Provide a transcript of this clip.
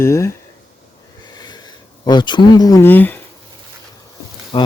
충분히.